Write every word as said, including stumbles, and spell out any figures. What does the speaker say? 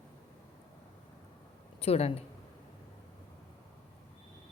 చూడండి.